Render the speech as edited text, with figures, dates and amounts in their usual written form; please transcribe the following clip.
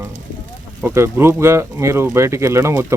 ఒక గ్రూప్గా మీరు బయటికి వెళ్ళడం ఉత్తమం.